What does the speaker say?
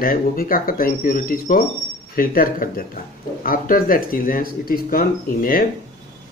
है वो भी क्या करता है, इम्प्योरिटीज को फिल्टर कर देता है। After that childrens it is come in a।